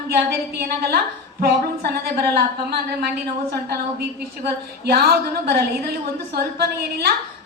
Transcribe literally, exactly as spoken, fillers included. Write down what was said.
ನಮ್ಗೆ ಯಾವುದೇ ರೀತಿ ಏನಾಗಲ್ಲ, ಪ್ರಾಬ್ಲಮ್ಸ್ ಅನ್ನೋದೇ ಬರಲ್ಲ ಅಪ್ಪಮ್ಮ. ಅಂದ್ರೆ ಮಂಡಿ ನೋವು, ಸೊಂಟ ನೋವು, B P, sugar ಯಾವುದನ್ನು ಬರಲ್ಲ. ಇದರಲ್ಲಿ ಒಂದು ಸ್ವಲ್ಪನೂ ಏನಿಲ್ಲ.